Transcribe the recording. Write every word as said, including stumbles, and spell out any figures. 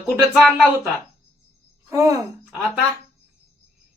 कुठे चालला होता? हो. आता?